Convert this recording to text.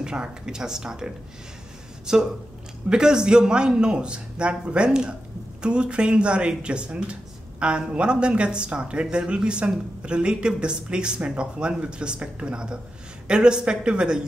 Track which has started. So because your mind knows that when two trains are adjacent and one of them gets started, there will be some relative displacement of one with respect to another, irrespective whether